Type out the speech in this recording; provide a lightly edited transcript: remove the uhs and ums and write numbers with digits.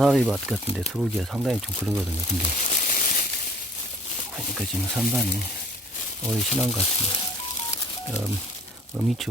사리밭 같은데 들어오기가 상당히 좀 그러거든요. 근데 보니까 지금 산반이 오래 심한 것 같습니다. 어미추.